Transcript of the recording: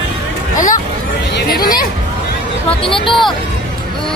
Enak. Jadi nih rotinya tuh.